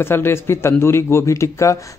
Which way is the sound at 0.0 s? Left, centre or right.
Left.